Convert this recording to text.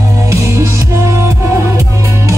一生。